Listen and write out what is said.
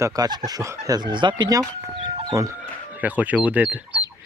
Та качка, що я з гнізда підняв, вон вже хоче водити.